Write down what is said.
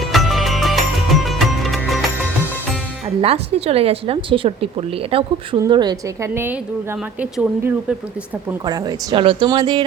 আর lastly চলে গেছিলাম 66 পল্লী, এটাও খুব সুন্দর হয়েছে। এখানে দুর্গা মাকে চণ্ডী রূপে প্রতিস্থাপন করা হয়েছে। চলো তোমাদের